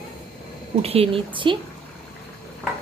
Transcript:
উঠিয়ে নিচ্ছি।